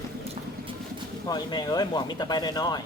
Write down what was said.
อีพ่ออีแม่เอ้ย หมวกมีแต่ใบน้อยๆ